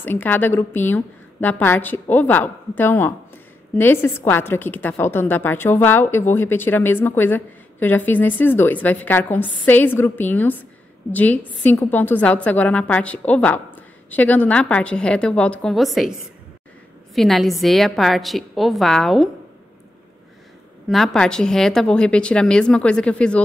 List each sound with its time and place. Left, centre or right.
0.0 s a woman's voice: centre
17.1 s a woman's voice: centre
20.9 s a woman's voice: centre